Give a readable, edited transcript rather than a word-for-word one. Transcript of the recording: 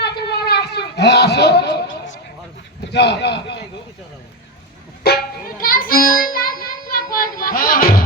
আছে, বড় আসুন। হ্যাঁ, আসো, যা। কালকে তোমার লাল করে দেবো। হ্যাঁ।